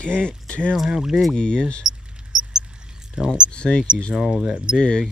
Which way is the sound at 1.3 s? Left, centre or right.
Centre.